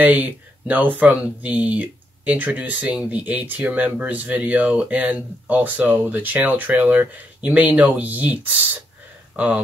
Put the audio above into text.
May know from the introducing the A-tier members video and also the channel trailer, you may know Yeetz.